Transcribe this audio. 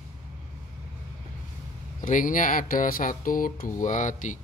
Ringnya ada 1, 2, 3.